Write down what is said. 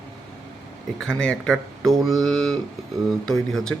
এখানে একটা টোল তৈরি হচ্ছে।